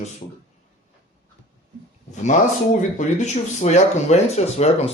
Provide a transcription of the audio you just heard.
Суду. В нас у відповідачів своя конвенція, своя конституція.